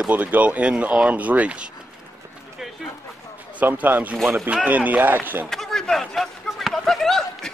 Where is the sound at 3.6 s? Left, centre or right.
Right.